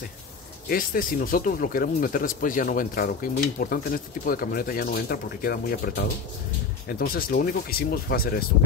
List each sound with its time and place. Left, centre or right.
0.7 s speech: left